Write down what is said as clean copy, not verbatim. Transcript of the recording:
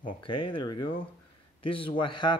Okay, there we go. This is what happened.